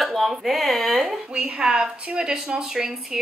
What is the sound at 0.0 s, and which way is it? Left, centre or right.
Speech, centre.